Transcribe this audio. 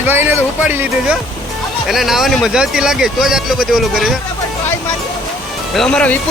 ભાઈને તો ઉપાડી લીધું છે, એને નાવાની મજા આવતી લાગે તો જ આટલું બધું ઓલું કરે છે. હવે અમારા વિપુલ.